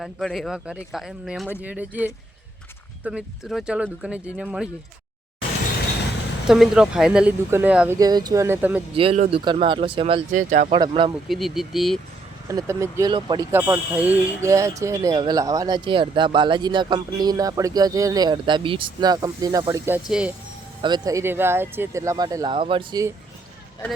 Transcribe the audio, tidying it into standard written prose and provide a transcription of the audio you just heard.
પડે એવા કરે, કાયમનું એમ જ હેડે છે. તો મિત્રો, ચલો દુકાને જઈને મળીએ. તો મિત્રો, ફાઇનલી દુકાને આવી ગયો છું અને તમે જોઈ લો, દુકાનમાં આટલો સામાન છે. ચા પણ હમણાં મૂકી દીધી હતી અને તમે જોઈ લો, પડીકા પણ થઈ ગયા છે અને હવે લાવવાના છે. અડધા બાલાજીના કંપનીના પડીકા છે અને અડધા બીટ્સના કંપનીના પડીકા છે. હવે થઈ રહ્યા છે, તેટલા માટે લાવવા પડશે. અને